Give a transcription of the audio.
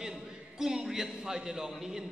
Hin kum 8 fai te lawng nih hin.